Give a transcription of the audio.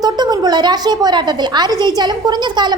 തൊട്ടു മുൻപുള്ള രാഷ്ട്രീയ പോരാട്ടത്തിൽ ആര് ജയിച്ചാലും കുറഞ്ഞ കാലം.